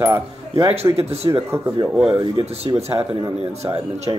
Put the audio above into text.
Top, you actually get to see the cook of your oil. You get to see what's happening on the inside in the chamber.